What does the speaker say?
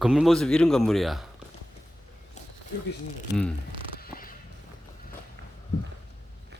건물 모습 이런 건물이야. 이렇게 짓는.